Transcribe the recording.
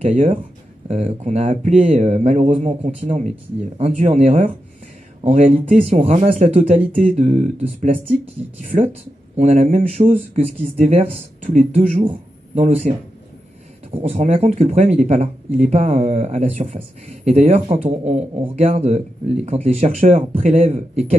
Qu'ailleurs, qu'on a appelé malheureusement continent, mais qui induit en erreur. En réalité, si on ramasse la totalité de ce plastique qui flotte, on a la même chose que ce qui se déverse tous les 2 jours dans l'océan. Donc on se rend bien compte que le problème, il n'est pas là, il n'est pas à la surface. Et d'ailleurs, quand on regarde, quand les chercheurs prélèvent et